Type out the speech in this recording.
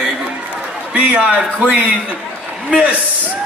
Beehive Queen, Miss.